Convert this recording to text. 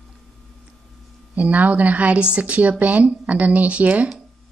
And now we're going to hide this secure band underneath here.